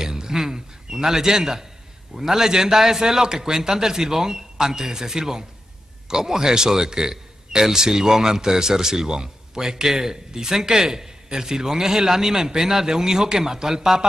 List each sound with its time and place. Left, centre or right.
0.0 s a man's voice: centre